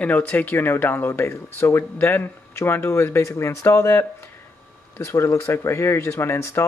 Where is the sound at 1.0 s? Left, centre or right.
Left.